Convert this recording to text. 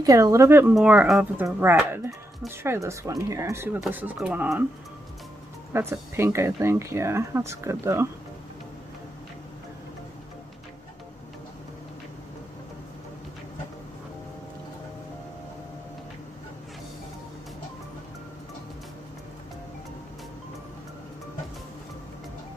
Get a little bit more of the red. Let's try this one here, see what this is going on. That's a pink, I think. Yeah, that's good though.